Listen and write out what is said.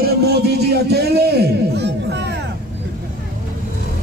मोदी जी अकेले।